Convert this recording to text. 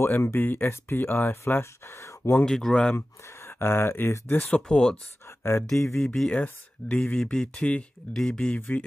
MB SPI flash, 1 gig RAM. This supports DVB-S, DVB-T, DVB.